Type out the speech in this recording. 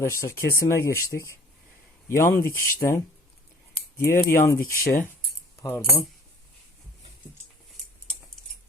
Arkadaşlar, kesime geçtik. Yan dikişten diğer yan dikişe, pardon.